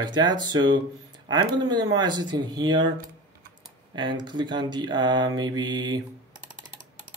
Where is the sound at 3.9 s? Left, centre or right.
Centre.